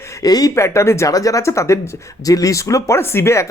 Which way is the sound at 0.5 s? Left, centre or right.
Left.